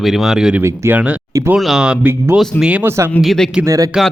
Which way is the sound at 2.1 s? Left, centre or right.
Right.